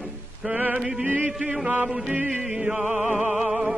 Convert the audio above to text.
Che mi dici una bugia.